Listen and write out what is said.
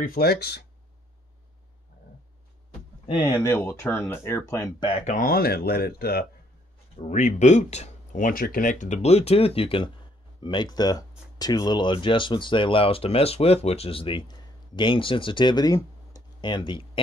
Reflex. And then we'll turn the airplane back on and let it reboot. Once you're connected to Bluetooth, you can make the two little adjustments they allow us to mess with, which is the gain sensitivity and the